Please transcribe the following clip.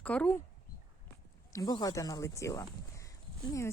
Кору багато налетіло. І